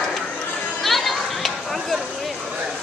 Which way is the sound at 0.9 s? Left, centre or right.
Centre.